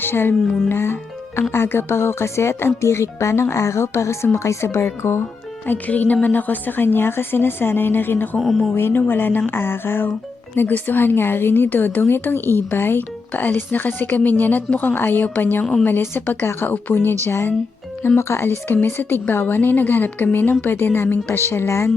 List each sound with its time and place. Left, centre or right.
0.0 s a woman's voice: left
5.6 s a woman's voice: left
8.4 s speech: centre
8.9 s a woman's voice: left